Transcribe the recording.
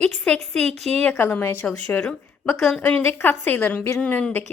X eksi 2'yi yakalamaya çalışıyorum. Bakın önündeki katsayıların birinin önündeki.